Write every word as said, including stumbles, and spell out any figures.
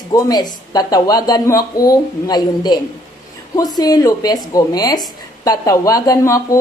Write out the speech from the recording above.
Gomez, tatawagan mo ako ngayon din. Jose Lopez Gomez, tatawagan mo ako.